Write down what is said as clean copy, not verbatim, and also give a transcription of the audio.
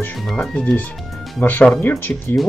Толщина. Здесь на шарнирчике. И